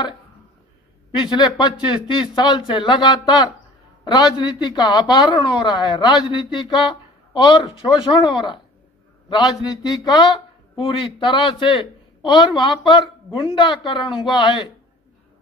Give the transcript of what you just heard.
पिछले 25-30 साल से लगातार राजनीति का अपहरण हो रहा है, राजनीति का और शोषण हो रहा है, राजनीति का पूरी तरह से, और वहां पर गुंडाकरण हुआ है।